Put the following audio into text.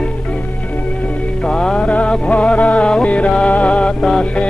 তারা ভরা রাত আসে।